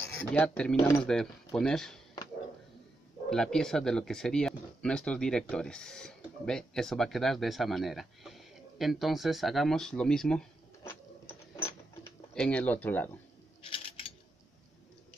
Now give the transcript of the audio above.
Ya terminamos de poner la pieza de lo que serían nuestros directores. ¿Ve? Eso va a quedar de esa manera. Entonces hagamos lo mismo en el otro lado.